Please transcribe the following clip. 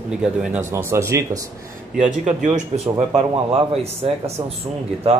Ligado aí nas nossas dicas. E a dica de hoje, pessoal, vai para uma lava e seca Samsung, tá?